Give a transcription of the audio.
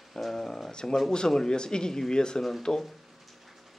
정말 우승을 위해서 이기기 위해서는 또.